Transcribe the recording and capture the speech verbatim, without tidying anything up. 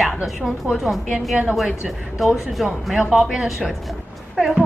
的胸托这种边边的位置都是这种没有包边的设计的，背后。